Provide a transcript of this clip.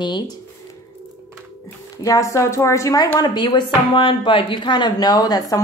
Need. Yeah, so Taurus, you might want to be with someone, but you kind of know that someone